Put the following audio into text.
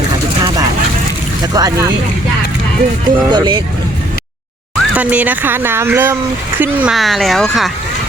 35 บาท แล้วก็อันนี้ กุ้งตัวเล็ก ตอนนี้นะคะน้ำเริ่มขึ้นมาแล้วค่ะ